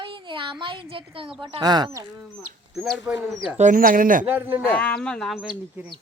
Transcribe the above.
அம்மாயும் சேர்த்துக்கோங்க போட்டா. பின்னாடி போய் நின்னுக்க. இப்போ நின்று, அங்கே நின்று. பின்னாடி நின்று. ஆமாம், நான் போய் நிற்கிறேன்.